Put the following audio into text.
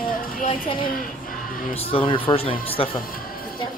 Do I tell him? You just tell him your first name, Stefan.